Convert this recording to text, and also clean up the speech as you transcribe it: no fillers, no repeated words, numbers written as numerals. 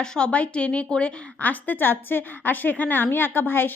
সবাই ট্রেনে করে আসতে চাচ্ছে, আর সেখানে আমি একা ভাইয়ের।